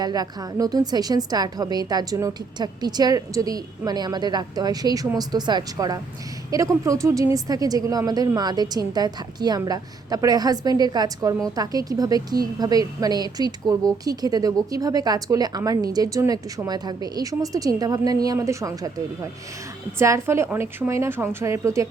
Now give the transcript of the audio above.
রাখা, নতুন session start হবে তার জন্য ঠিকঠাক টিচার যদি মানে আমাদের রাখতে হয় সেই সমস্ত সার্চ করা, এরকম প্রচুর জিনিস থাকে যেগুলো আমাদের মাদের চিন্তায় থাকি আমরা। তারপরে হাজব্যান্ডের কাজকর্ম, তাকে কীভাবে কীভাবে মানে ট্রিট করব, কী খেতে দেবো, কীভাবে কাজ করলে আমার নিজের জন্য একটু সময় থাকবে, এই সমস্ত চিন্তাভাবনা নিয়ে আমাদের সংসার তৈরি হয়। যার ফলে অনেক সময় না সংসারের প্রতি।